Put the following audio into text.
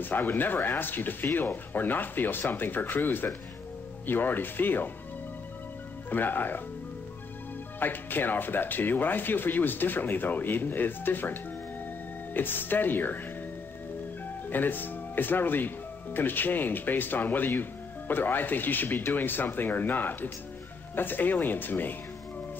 I would never ask you to feel or not feel something for Cruz that you already feel. I mean, I can't offer that to you. What I feel for you is differently, though, Eden. It's different. It's steadier. And it's not really going to change based on whether I think you should be doing something or not. That's alien to me.